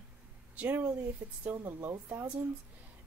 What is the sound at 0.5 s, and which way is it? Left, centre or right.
Speech, right.